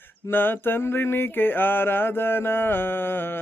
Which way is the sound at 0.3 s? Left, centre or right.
Left.